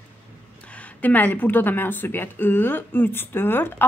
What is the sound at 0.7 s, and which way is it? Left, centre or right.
A woman's voice, left.